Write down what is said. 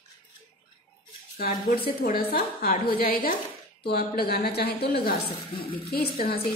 Cardboard से थोड़ा सा हार्ड हो जाएगा, तो आप लगाना चाहें तो लगा सकते हैं। देखिए इस तरह से।